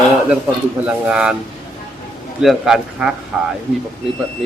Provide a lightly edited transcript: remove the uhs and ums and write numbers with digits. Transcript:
เรื่องต้นทุนพลังงาน เรื่องการค้าขายมี